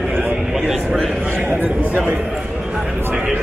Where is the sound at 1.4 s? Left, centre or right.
Right.